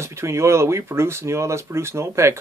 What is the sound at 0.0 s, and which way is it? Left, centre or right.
Speech, right.